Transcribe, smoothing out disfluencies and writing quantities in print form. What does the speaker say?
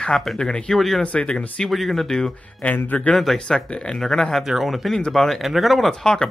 Happen. They're going to hear what you're going to say, they're going to see what you're going to do, and they're going to dissect it, and they're going to have their own opinions about it, and they're going to want to talk